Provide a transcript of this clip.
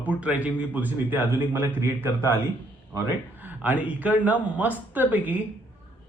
Put रायटिंगची position इथे अजून एक मला क्रिएट करता आली. ऑलराईट, आणि इकडनं मस्तपैकी.